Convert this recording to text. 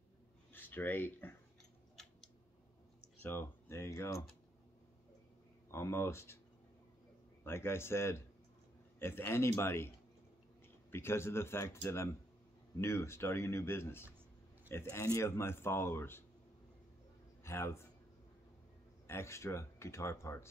Straight. So there you go. Almost. Like I said, if anybody, because of the fact that I'm new, starting a new business, if any of my followers have extra guitar parts,